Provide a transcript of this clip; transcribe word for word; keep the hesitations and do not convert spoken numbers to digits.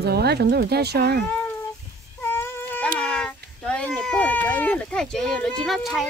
Rồi chúng tôi thay sao? Mà trời này bỏ trời là thay chế là chỉ nó chạy.